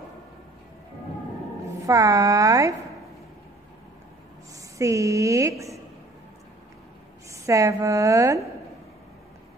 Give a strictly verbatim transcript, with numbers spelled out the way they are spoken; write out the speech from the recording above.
Five, six, seven,